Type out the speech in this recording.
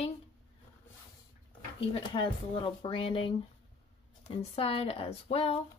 Even has a little branding inside as well.